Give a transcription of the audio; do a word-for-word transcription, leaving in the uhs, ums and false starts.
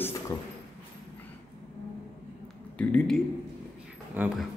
Wszystko. Du, du, du. Dobra.